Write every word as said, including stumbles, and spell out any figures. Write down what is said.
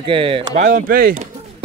Que va, don Pey.